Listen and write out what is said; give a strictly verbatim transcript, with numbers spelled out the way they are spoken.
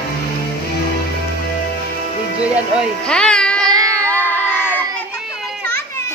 Video yan, oy. Hi!